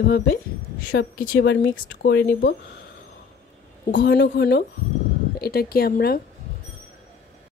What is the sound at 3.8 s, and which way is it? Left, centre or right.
Speech, left.